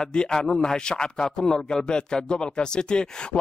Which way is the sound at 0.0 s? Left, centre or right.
Left.